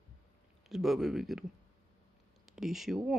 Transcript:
Sebab baby gitu. Issue.